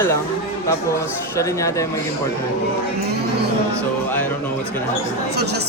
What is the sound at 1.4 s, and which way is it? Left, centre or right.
Speech, centre.